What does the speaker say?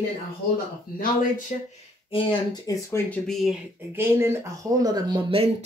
A whole lot of knowledge, and it's going to be gaining a whole lot of momentum.